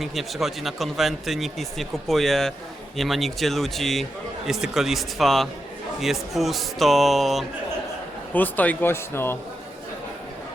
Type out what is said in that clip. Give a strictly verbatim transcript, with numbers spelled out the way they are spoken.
Nikt nie przychodzi na konwenty, nikt nic nie kupuje, nie ma nigdzie ludzi, jest tylko listwa, jest pusto, pusto i głośno.